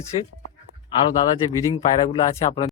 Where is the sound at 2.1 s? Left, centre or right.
Centre.